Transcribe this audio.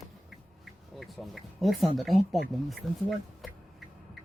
Олександр. Олександр, а гопак вам не станцювати?